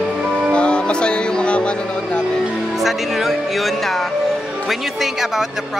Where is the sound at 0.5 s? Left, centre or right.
Left.